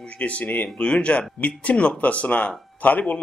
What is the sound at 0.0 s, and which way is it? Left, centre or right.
A man's voice, left.